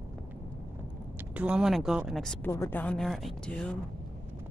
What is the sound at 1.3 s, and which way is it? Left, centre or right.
Speech, centre.